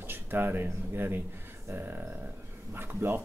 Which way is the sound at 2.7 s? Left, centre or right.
Right.